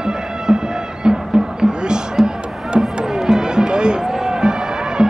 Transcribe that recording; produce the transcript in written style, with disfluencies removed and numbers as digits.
よし。